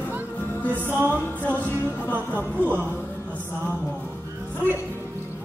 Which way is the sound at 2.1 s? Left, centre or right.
Right.